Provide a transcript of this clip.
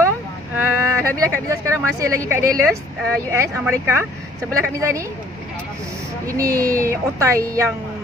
Alhamdulillah Kak Miza sekarang masih lagi kat Dallas, US, Amerika. Sebelah Kak Miza ni, ini otai yang